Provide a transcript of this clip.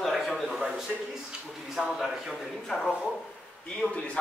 La región de los rayos X, utilizamos la región del infrarrojo y utilizamos